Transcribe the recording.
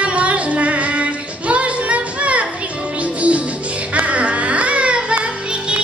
Можно в Африку прийти, а в Африке.